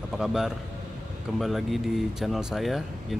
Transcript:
Apa kabar? Kembali lagi di channel saya,